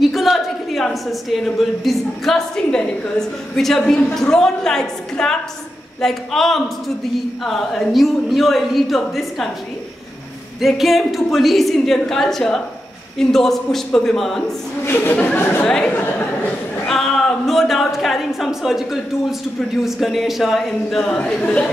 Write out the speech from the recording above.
Ecologically unsustainable, disgusting vehicles which have been thrown like scraps, like arms to the new neo-elite of this country. They came to police Indian culture in those Pushpa Vimans, right? No doubt carrying some surgical tools to produce Ganesha in the